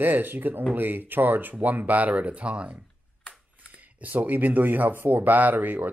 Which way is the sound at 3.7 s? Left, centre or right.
Right.